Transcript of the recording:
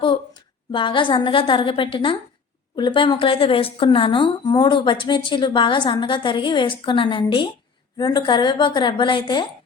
బాగా సన్నగా తరగపెట్టిన ఉల్లిపాయ ముక్కలు అయితే వేసుకున్నాను. 3 పచ్చిమిర్చీలు బాగా సన్నగా తరిగి వేసుకున్నానండి. 2 కరివేపాకు రెబ్బలు అయితే.